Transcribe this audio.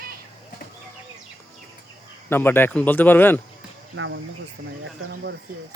নাম্বারটা এখন বলতে পারবেন? না, আমার মুখস্থ নাই। একটা নাম্বার।